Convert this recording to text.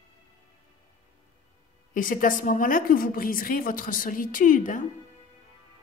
Et c'est à ce moment-là que vous briserez votre solitude. Hein.